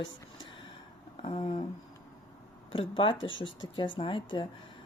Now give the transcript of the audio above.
Придбати щось таке, знаєте.